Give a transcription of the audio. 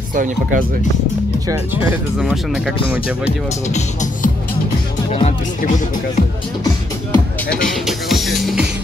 Стой, не показывай. Чё это за машина, как думаете, обойди вокруг. Я надпись не буду показывать. Это нужно, короче.